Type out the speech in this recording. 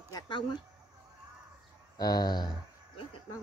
Gạch bông á. À. Gạch bông.